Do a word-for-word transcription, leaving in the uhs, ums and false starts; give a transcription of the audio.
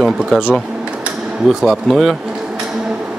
Я вам покажу выхлопную.